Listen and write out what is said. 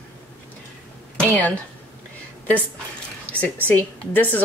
And this, see, this is